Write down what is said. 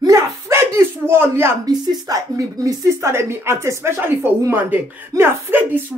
Mi afred dis wɔl ya, mi sista dɛn, mi anti, especially fɔ uman dɛn. Mi afred dis.